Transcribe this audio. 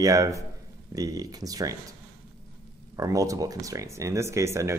We have the constraint, or multiple constraints. And in this case, that no